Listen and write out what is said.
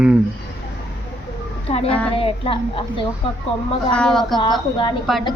కానీ అక్కడ ఎట్లా అసలు ఒక కొమ్మ కానీ ఒక ఆకు కానీ.